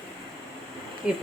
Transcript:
இப்போ.